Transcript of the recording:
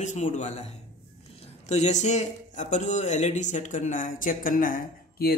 Mode वाला है। तो जैसे अपन को एलईडी सेट करना है, चेक करना है कि ये।